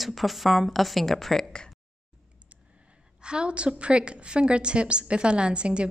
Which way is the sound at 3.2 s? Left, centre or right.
Right.